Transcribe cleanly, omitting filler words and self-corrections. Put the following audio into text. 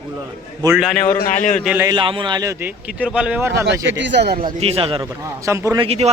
बुलढाण्यावरून आले होते, लई लांबून आले होते. किती रुपयाला व्यवहार झाला शेटे? 30,000ला. 30,000 रुपये. संपूर्ण किती?